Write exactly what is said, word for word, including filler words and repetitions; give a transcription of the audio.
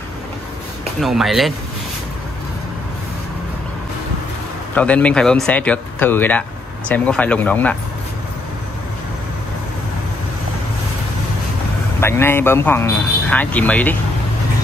Nổ máy lên. Đầu tiên mình phải bơm xe trước thử cái đã, xem có phải lủng đóng đã. Bánh này bơm khoảng hai ký mấy đi.